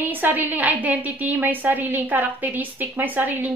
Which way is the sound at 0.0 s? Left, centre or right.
Right.